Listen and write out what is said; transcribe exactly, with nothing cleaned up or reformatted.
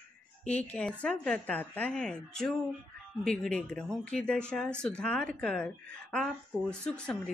एक ऐसा व्रत आता है जो बिगड़े ग्रहों की दशा सुधार कर आपको सुख समृद्धि।